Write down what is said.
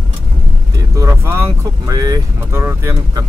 Tih tur a vang khawp mai motor te hian kan.